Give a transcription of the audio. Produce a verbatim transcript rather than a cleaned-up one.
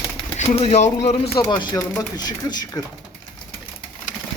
Şurada yavrularımızla başlayalım. Bakın şıkır şıkır.